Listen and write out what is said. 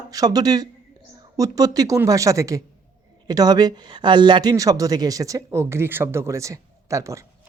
শব্দটির উৎপত্তি কোন ভাষা থেকে? এটা হবে ল্যাটিন শব্দ থেকে এসেছে ও গ্রিক শব্দ করেছে। তারপর।